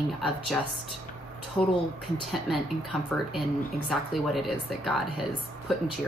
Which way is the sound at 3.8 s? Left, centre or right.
Centre.